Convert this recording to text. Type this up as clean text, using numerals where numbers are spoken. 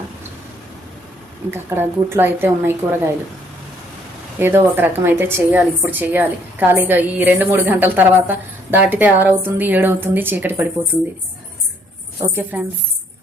ఇంకా అక్కడ గూట్లో అయితే ఉన్నాయి కూరగాయలు. ఏదో ఒక రకం అయితే చెయ్యాలి, ఇప్పుడు చెయ్యాలి. ఖాళీగా ఈ 2-3 గంటల తర్వాత దాటితే 6 అవుతుంది, 7 అవుతుంది, చీకటి పడిపోతుంది. Okay friends.